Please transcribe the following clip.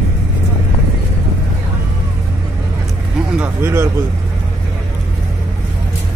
வெயில் வரப்போகுது.